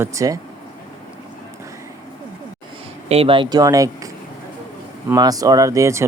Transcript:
হচ্ছে। এই বাইকটি অনেক মাছ অর্ডার দিয়েছিল।